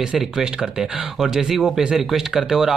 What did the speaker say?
पैसे रिक्वेस्ट करते हैं। और जैसे ही वो पैसे रिक्वेस्ट करते हैं और